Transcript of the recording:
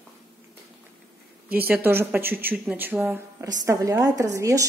Здесь я тоже по чуть-чуть начала расставлять, развешивать.